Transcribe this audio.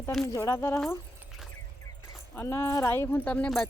તમે જોડાતા રહો અને રાઈ હું તમને.